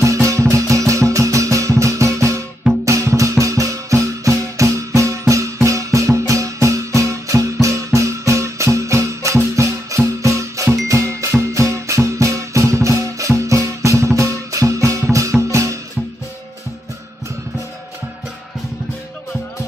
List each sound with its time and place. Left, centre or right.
0.0 s music: right